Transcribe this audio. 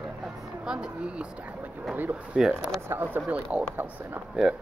Yeah, that's the one that you used to have when you were little. Yeah. So that's how it's a really old health centre. Yeah.